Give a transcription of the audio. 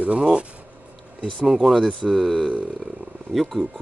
けども、質問コーナーです。よく